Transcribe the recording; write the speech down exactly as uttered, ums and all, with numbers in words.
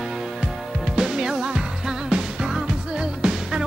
Give me a lifetime of promises and